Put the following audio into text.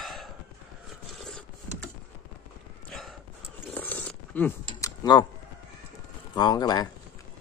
Ngon. Ngon các bạn.